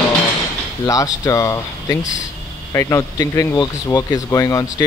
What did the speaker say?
Last things. Right now tinkering work is going on. Stay.